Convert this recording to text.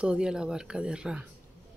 Custodia la barca de Ra.